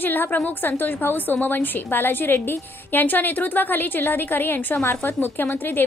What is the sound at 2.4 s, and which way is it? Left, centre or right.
Speech, left.